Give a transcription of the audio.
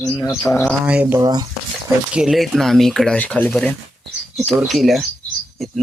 आता हे बघा, केलं ना आम्ही इकडं खालीपर्यंत इथवर केल्या. इथनं.